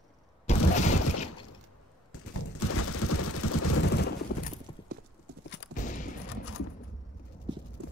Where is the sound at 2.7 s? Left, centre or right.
Left.